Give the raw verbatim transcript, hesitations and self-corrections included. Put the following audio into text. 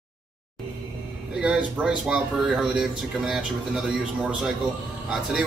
Hey guys, Bryce, Wild Prairie Harley Davidson coming at you with another used motorcycle. Uh, today